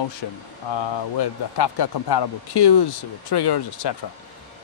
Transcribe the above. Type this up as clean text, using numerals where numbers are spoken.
Motion with Kafka-compatible queues, with triggers, etc.